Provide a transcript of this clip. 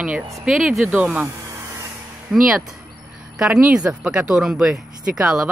Спереди дома нет карнизов, по которым бы стекала.